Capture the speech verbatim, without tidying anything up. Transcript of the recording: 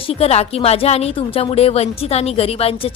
अशी करा की माझ्या आणि तुमच्यामुळे वंचित आणि गरिबांच्या.